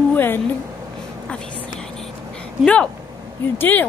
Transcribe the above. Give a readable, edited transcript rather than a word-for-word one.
Win. Obviously I did. No, you didn't.